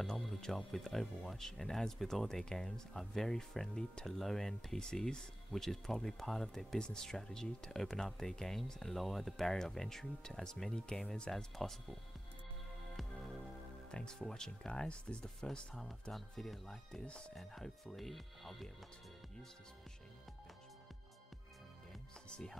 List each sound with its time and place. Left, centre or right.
0.4 s speech: centre
5.5 s speech: centre
13.9 s speech: left
14.7 s speech: left
15.7 s speech: centre